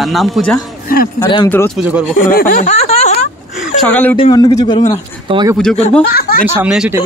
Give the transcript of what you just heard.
নাম পূজা? আরে আমি তো রোজ পুজো করবো, কোনো ব্যাপার নয়। সকালে উঠে আমি অন্য কিছু করবো না, তোমাকে পুজো করবো, দেন সামনে এসে।